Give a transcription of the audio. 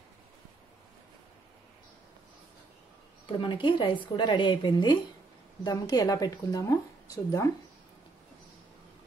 ఇప్పుడు మనకి రైస్ కూడా రెడీ అయిపోయింది. దమ్కి ఎలా పెట్టుకుందామో చూద్దాం.